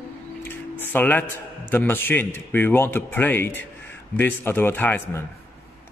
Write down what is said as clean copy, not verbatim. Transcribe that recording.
Select the machine we want to play this advertisement.